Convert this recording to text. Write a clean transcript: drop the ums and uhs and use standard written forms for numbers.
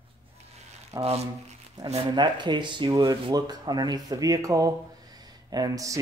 And then in that case, you would look underneath the vehicle and see.